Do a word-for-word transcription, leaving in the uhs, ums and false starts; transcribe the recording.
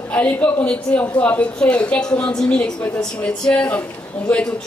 À l'époque, on était encore à peu près quatre-vingt-dix mille exploitations laitières. On doit être autour